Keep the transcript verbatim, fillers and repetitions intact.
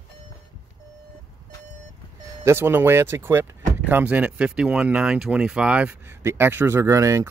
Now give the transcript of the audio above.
This one, the way it's equipped, comes in at fifty-one nine twenty-five. The extras are gonna include